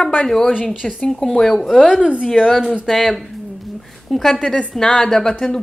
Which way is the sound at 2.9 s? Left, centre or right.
Centre.